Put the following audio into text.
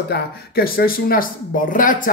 Que sois unas borrachas.